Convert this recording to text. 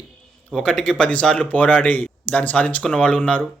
ఒకటికి 10 సార్లు పోరాడి దాన్ని సాధించుకున్న వాళ్ళు ఉన్నారు.